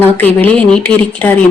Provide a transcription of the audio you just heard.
நாக்கை வெளியே நீட்டியிருக்கிறார்.